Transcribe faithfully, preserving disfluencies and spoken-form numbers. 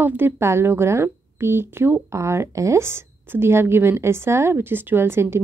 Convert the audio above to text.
Of the parallelogram P Q R S. So they have given S R, which is twelve centimeters.